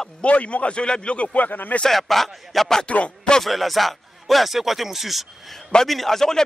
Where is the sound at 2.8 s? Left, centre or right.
Left.